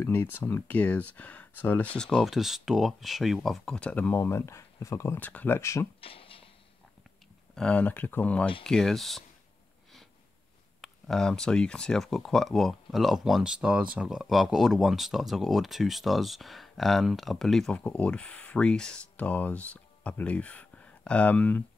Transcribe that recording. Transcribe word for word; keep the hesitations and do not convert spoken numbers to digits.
Need some gears. So let's just go over to the store and show you what I've got at the moment. If I go into collection and I click on my gears, um, so you can see I've got quite well a lot of one stars. I've got well, I've got all the one stars, I've got all the two stars, and I believe I've got all the three stars, I believe. Um,